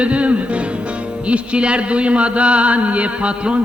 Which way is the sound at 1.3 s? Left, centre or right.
Right.